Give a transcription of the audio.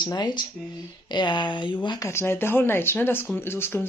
Night. Yeah, you work at night the whole night. Unaenda siku.